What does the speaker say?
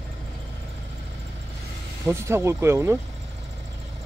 버스 타고 올 거야, 오늘?